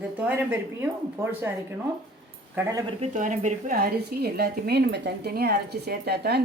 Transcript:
இந்த துவரம் பருப்பையும் போல்ஸாக அரைக்கணும். கடலை பருப்பு, துவரம் பருப்பு, அரிசி எல்லாத்தையுமே நம்ம தனித்தனியாக அரைச்சி சேர்த்தா தான்.